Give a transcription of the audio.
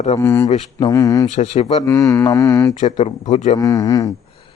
విష్ణుం శశివర్ణం చతుర్భుజం.